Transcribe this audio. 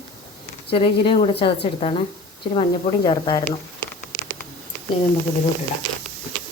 ചെറിയ ജീരകം കൂടെ ചതച്ചെടുത്താണ്. ഇച്ചിരി മഞ്ഞൾപ്പൊടിയും ചേർത്തായിരുന്നു. ഇനി നമുക്കിതിലോട്ടിടാം.